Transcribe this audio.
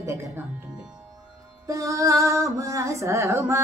దగ్గరగా ఉంటుంది. తామస.